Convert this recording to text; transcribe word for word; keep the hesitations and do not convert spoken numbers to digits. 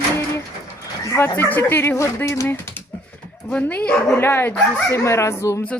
Вольєрі двадцять чотири години. Вони гуляють з усіми разом, з.